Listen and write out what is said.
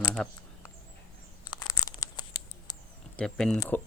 นะครับ จะเป็น